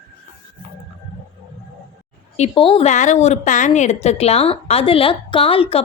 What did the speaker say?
இப்போது வேறு ஒரு பேன் எடுத்துக்கலாம். அதில் 1/4 கப்.